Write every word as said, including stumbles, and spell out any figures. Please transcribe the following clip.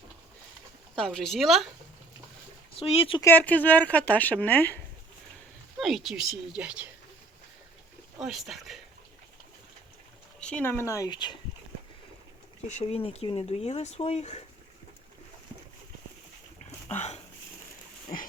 Та вже з'їла свої цукерки зверху, та ще мене. Ну і ті всі їдять. Ось так. Всі наминають. Ті, що віників не доїли своїх. А.